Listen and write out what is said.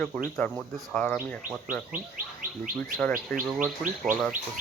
করি, তার মধ্যে সার আমি একমাত্র এখন লিকুইড সার একটাই ব্যবহার করি, কলার।